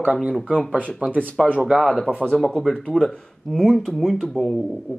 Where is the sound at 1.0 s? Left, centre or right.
Right.